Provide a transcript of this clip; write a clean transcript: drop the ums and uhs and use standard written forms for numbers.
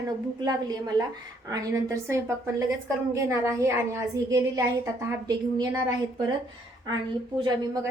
भूक लागली आहे मला आणि नंतर स्वयंपाक पण लगेच करून घेणार आहे. आणि आज हे गेलेले आहेत, आता हाफ डे घेऊन येणार आहेत परत. आणि पूजा मी मग.